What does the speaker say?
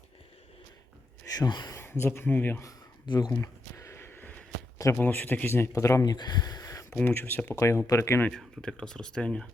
Що, запхнув я двигун. Треба було все-таки зняти подрамник. Помучився, поки його перекинуть. Тут якраз розстояння.